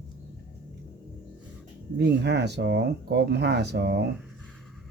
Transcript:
วิ่ง52กลม52